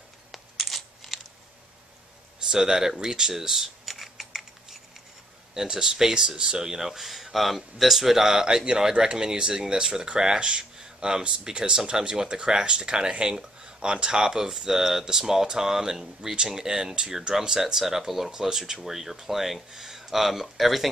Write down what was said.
So that it reaches into spaces. So, you know, this would, I'd recommend using this for the crash, because sometimes you want the crash to kind of hang on top of the small tom and reaching into your drum set setup a little closer to where you're playing. Everything.